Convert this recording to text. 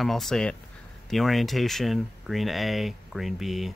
I'll say it. The orientation, green A, green B.